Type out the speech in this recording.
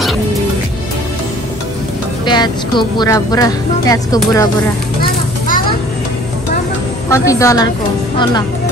प्याजको बोरा बोरा, प्याजको बोरा बोरा। कति डलरको? ल।